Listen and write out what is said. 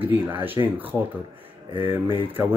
جريل عشان خاطر ما يتكون.